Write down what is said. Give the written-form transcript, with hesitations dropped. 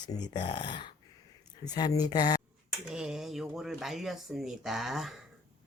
감사합니다. 네, 요거를 말렸습니다.